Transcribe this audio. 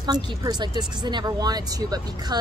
Funky purse like this because I never wanted to, but because